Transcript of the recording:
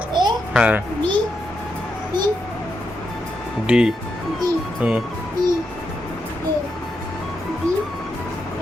A. হ্যাঁ। B C. D. D. E A D.